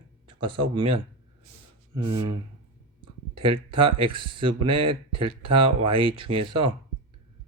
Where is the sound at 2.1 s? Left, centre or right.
Centre.